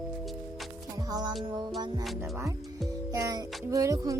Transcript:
Yani halam ve babaannem de var. Yani böyle.